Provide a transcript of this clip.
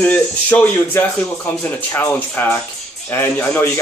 To show you exactly what comes in a challenge pack, and I know you